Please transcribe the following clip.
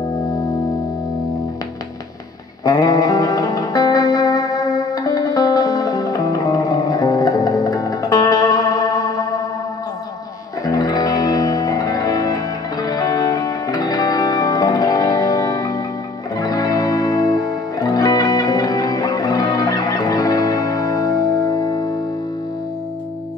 (no speech)